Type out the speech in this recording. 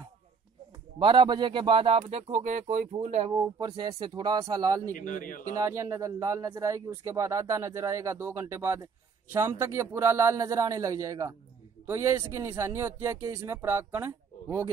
12 बजे के बाद आप देखोगे कोई फूल है वो ऊपर से ऐसे थोड़ा सा लाल किनारियां लाल नजर आएगी, उसके बाद आधा नजर आएगा, 2 घंटे बाद शाम तक ये पूरा लाल नजर आने लग जाएगा। तो ये इसकी निशानी होती है कि इसमें परागकण हो गया।